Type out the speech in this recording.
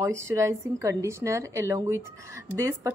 Moisturizing conditioner along with this.